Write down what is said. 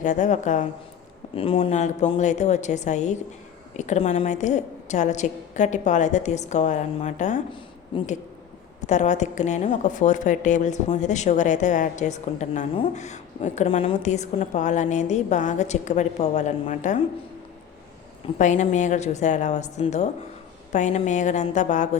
కదా, ఒక 3-4 పొంగులు అయితే వచ్చేసాయి. ఇక్కడ మనమైతే చాలా చిక్కటి పాలు అయితే తీసుకోవాలన్నమాట. ఇంక తర్వాత ఇక్కడ నేను ఒక 4-5 టేబుల్ స్పూన్స్ అయితే షుగర్ అయితే యాడ్ చేసుకుంటున్నాను. ఇక్కడ మనము తీసుకున్న పాలు అనేది బాగా చిక్కబడిపోవాలన్నమాట. పైన మేగడ చూసారా ఎలా వస్తుందో, పైన మేగడంతా బాగా.